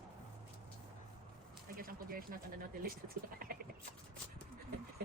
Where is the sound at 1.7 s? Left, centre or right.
Right.